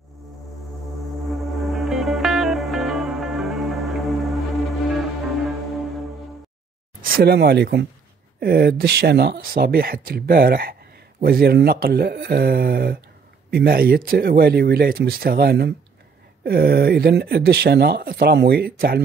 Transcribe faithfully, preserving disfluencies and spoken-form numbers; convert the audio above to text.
السلام عليكم. دشنا صبيحة البارح وزير النقل بمعية والي ولاية مستغانم. إذن دشنا تراموي تاع.